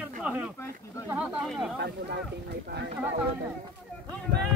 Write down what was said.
Pra mudar o tema aí pra.